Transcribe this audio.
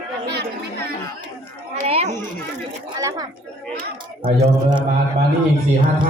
มาแล้ว มาแล้วค่ะ โยมมานี่อีกสี่ห้าท่าน